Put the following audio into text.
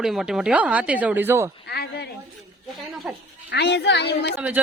મોટી મોટી હો, હાથી જવડી જોવો. તમે.